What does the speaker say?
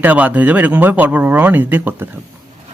এটা বাদ হয়ে যাবে। এরকমভাবে পরপর পরপর আমরা নিচ দিয়ে করতে থাকবো।